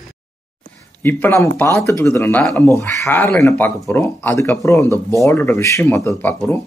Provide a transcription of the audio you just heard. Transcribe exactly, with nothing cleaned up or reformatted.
இப்போ நம்ம பார்த்துட்டு இருக்கிறது என்னன்னா, நம்ம ஹேர் லைனை பார்க்க போகிறோம். அதுக்கப்புறம் அந்த பாலோட விஷயம் மற்றது பார்க்க போகிறோம்.